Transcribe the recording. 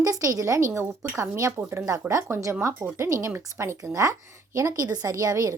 இந்த ஸ்டேஜில் நீங்கள் உப்பு கம்மியாக போட்டிருந்தா கூட கொஞ்சமாக போட்டு நீங்கள் மிக்ஸ் பண்ணிக்கோங்க. எனக்கு இது சரியாகவே.